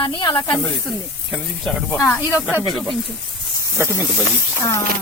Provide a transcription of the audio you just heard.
అని అలా కనిపిస్తుంది. కింద చూపించి అక్కడ పో. ఇది ఒకసారి గట్టు మీద పో. చూపించు. గట్టు మీద పో, చూపిస్తా.